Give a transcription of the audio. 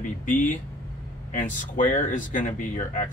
Be B, and square is going to be your X.